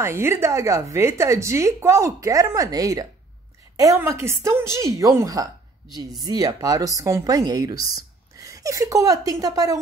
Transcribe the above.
Da gaveta de qualquer maneira. É uma questão de honra, dizia para os companheiros. E ficou atenta para